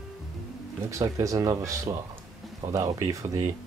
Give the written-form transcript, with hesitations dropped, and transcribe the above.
Looks like there's another slot. Oh, that will be for the